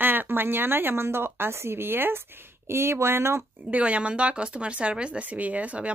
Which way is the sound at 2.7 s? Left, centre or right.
Right.